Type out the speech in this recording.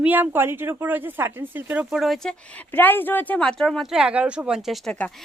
Premium কোয়ালিটির ওপর রয়েছে, সাটেন সিল্কের ওপর রয়েছে। প্রাইস রয়েছে মাত্র আর মাত্র 1150 টাকা।